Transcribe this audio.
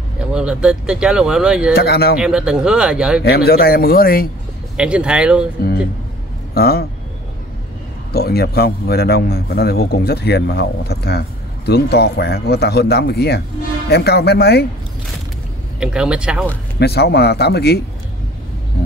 Em là tới chết luôn em nói. Chắc ăn không? Em đã từng hứa là vợ. Em giơ tay em hứa đi. Em xin thề luôn. Ừ. Đó. Tội nghiệp không? Người đàn ông phải nói là vô cùng rất hiền mà hậu, thật thà, tướng to khỏe, có ta hơn 80 kg à? Em cao mét mấy? Em cao 1m6 à. 1m6 mà 80 kg.